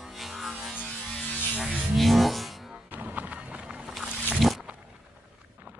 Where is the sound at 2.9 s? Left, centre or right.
Right.